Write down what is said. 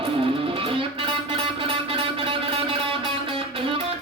(no speech)